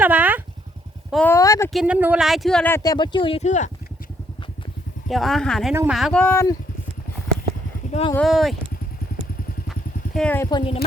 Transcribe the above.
หรอวะ โอ้ยมากินน้ำหนูหลายเทื่อแล้วแต่บ่จื้ออยู่เทื่อ เดี๋ยวอาหารให้น้องหมาก่อน พี่น้องเอ้ย เท่ไอ้พ่นอยู่ใน